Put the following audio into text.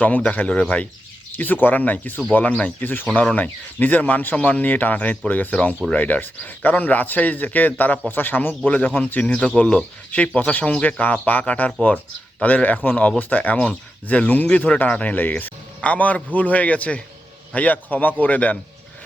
চমক দেখাইলো রে ভাই। কিছু করার নাই, কিছু বলার নাই, কিছু শোনারও নাই। নিজের মান সম্মান নিয়ে টানাটানি পড়ে গেছে রংপুর রাইডার্স। কারণ রাজশাহীকে তারা পচা শামুক বলে যখন চিহ্নিত করলো, সেই পচা শামুকে পা কাটার পর তাদের এখন অবস্থা এমন যে লুঙ্গি ধরে টানাটানি লেগে গেছে। আমার ভুল হয়ে গেছে ভাইয়া, ক্ষমা করে দেন।